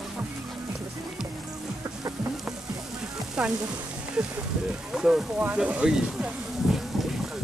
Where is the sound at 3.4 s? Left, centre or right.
Centre.